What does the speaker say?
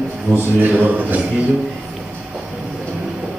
Monseñor Eduardo Castillo.